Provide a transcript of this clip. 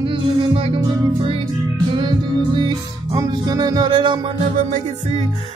I'm just living like I'm living free. Gonna do at least. I'm just gonna know that I'ma never make it see.